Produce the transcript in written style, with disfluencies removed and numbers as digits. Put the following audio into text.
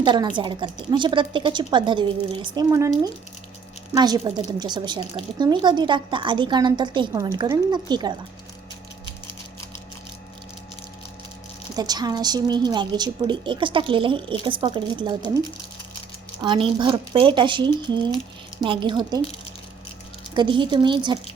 नंतरच ॲड करते. म्हणजे प्रत्येकाची पद्धत वेगवेगळी असते, म्हणून मी माझी पद्धत तुमच्यासोबत शेअर करते. तुम्ही कधी टाकता, आधी का नंतर, ते कमेंट करून नक्की कळवा. आता छान अशी मी ही मॅगीची पुडी एकच टाकलेली आहे, एकच पॉकेट घेतला होता मी आणि भरपेट अशी ही मॅगी होते. कधीही तुम्ही.